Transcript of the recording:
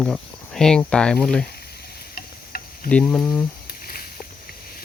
ก็แห้งตายหมดเลย ดินมัน